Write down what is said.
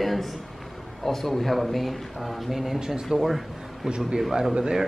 Also, we have a main entrance door, which will be right over there.